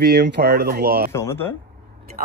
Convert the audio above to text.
Being part of the vlog. Film it then?